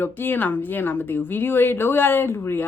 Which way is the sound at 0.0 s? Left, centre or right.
Left.